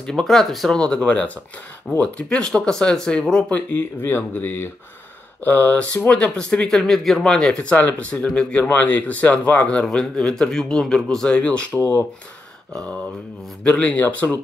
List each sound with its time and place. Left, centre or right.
0.0 s speech: centre
3.5 s speech: left
9.8 s speech: centre
13.7 s speech: centre